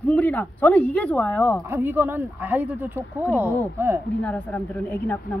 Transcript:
국물이 나. 저는 이게 좋아요. 아, 이거는 아이들도 좋고. 그리고 네. 우리나라 사람들은 애기 낳고 나면.